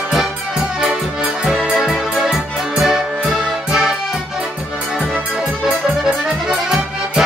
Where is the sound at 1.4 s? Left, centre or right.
Centre.